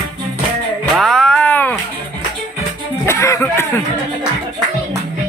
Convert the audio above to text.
Wow!